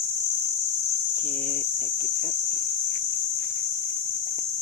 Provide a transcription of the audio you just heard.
โอเคเดี๋ยวเก็บแป๊บ